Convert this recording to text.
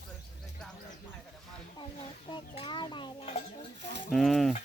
हम्म.